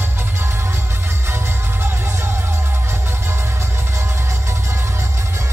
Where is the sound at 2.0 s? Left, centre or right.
Right.